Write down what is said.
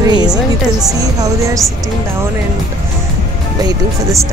Crazy people, see how they are sitting down and waiting for the.